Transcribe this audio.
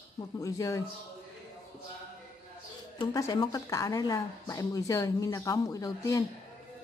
Một mũi dời. Chúng ta sẽ móc tất cả đây là 7 mũi dời. Mình đã có mũi đầu tiên.